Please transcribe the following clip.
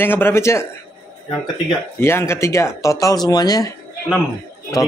Yang keberapa, Cak? Yang ketiga. Yang ketiga, total semuanya? 6.